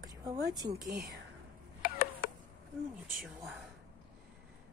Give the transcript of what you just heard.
Кривоватенький. Ну ничего.